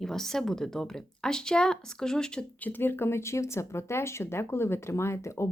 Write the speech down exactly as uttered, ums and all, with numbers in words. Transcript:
І у вас все буде добре. А ще скажу, що четвірка мечів – це про те, що деколи ви тримаєте.